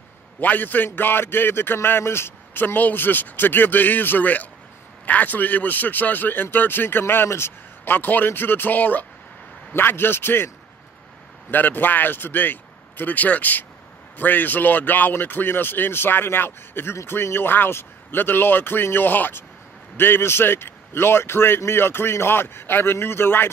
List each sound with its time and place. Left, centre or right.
0.4 s a man's voice: left
11.5 s a man's voice: left